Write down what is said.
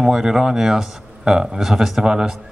Ir ironijos viso festivalio.